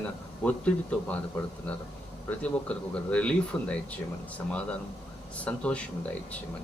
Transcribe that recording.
ఒత్తిడితో బాధపడుతున్నారు, ప్రతి ఒక్కరికి ఒక రిలీఫ్ దయచేయమని, సమాధానం, సంతోషం దయచేయమని.